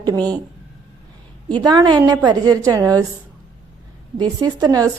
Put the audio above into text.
Me. ഇതാണ് എന്നെ പരിചരിച്ച nurse. This is the nurse.